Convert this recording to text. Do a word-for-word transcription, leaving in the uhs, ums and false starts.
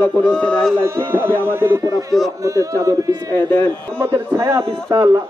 করেছেন আল্লাহ, সেইভাবে আমাদের উপর আপনি রহমতের চাদর বিছায়া দেন, রহমতের ছায়া বিস্তার।